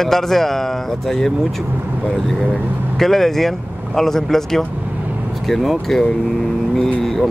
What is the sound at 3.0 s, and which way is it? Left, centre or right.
Speech, centre.